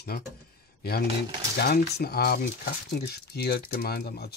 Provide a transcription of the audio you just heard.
Ne? Wir haben den ganzen Abend Karten gespielt, gemeinsam, also.